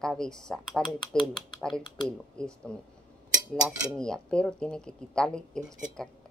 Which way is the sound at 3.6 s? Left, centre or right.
Centre.